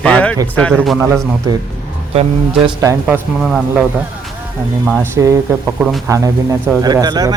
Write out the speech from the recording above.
पाग फेकतं तर कोणालाच नव्हतं येत, पण जस्ट टाइमपास म्हणून आणला होता. आणि मासे काय पकडून खाण्यापिण्याचा वगैरे असं काय.